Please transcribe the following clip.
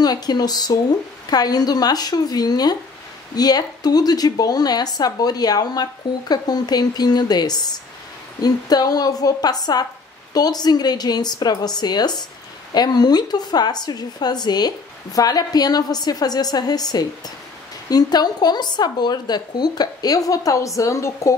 Aqui no sul, caindo uma chuvinha, e é tudo de bom, né? Saborear uma cuca com um tempinho desse. Então eu vou passar todos os ingredientes para vocês. É muito fácil de fazer, vale a pena você fazer essa receita. Então, como sabor da cuca, eu vou estar usando o coco.